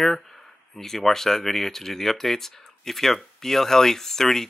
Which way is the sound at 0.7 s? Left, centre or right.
Centre.